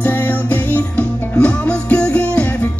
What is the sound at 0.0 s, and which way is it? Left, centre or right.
Music, left.